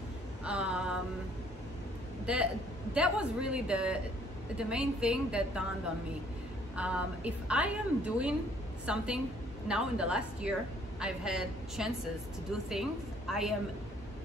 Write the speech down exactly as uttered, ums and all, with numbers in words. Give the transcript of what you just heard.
Um, that that was really the the main thing that dawned on me. Um, if I am doing something now in the last year, I've had chances to do things. I am.